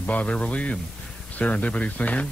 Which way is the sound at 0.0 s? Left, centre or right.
Left.